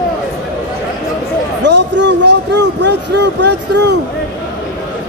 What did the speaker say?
Roll through, roll through, bridge through, bridge through.